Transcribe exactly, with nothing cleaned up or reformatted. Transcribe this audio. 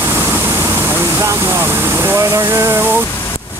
Moeten wij nog uh,